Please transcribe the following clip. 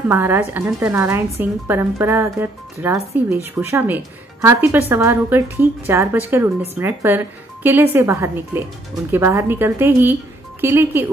महाराज अनंत नारायण सिंह परंपरागत राजसी वेशभूषा में हाथी पर सवार होकर ठीक 4:19 पर किले से बाहर निकले। उनके बाहर निकलते ही किले के